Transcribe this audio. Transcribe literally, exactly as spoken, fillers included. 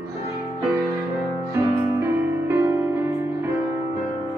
(no speech)